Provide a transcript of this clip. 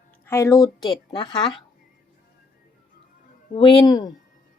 ให้รูด7นะคะ วิน